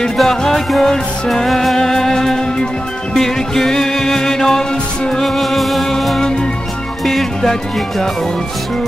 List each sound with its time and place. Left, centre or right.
0.2 s music: centre